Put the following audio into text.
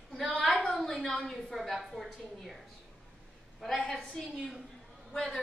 Now, I've only known you for about 14 years, but I have seen you weather.